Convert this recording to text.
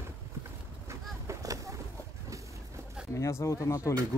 Меня зовут Анатолий.